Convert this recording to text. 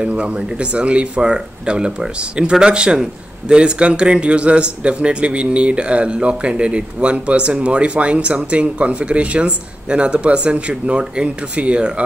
environment. It is only for developers. In production, there is concurrent users. Definitely we need a lock and edit. One person modifying something, configurations, then other person should not interfere.